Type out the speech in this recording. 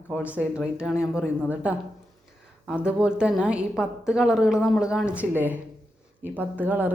Wholesale റേറ്റാണ് ഞാൻ പറയുന്നത് കേട്ടോ. അതുപോലെ തന്നെ ഈ 10 കളറുകൾ നമ്മൾ കാണിച്ചില്ലേ, ഈ 10 കളർ.